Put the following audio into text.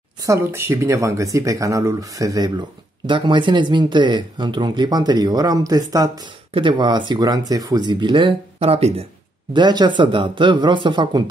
Salut și bine v-am găsit pe canalul FV Blog. Dacă mai țineți minte, într-un clip anterior am testat câteva siguranțe fuzibile rapide. De această dată vreau să fac un